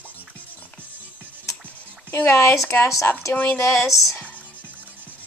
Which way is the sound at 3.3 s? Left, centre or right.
Left.